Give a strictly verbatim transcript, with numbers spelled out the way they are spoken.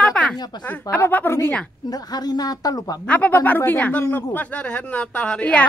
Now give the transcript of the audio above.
Apa? Apa sih, Pak? Apa Bapak ruginya? Ini hari Natal loh, Pak. Apa Bapak ruginya? Terlepas dari hari Natal hari Iya.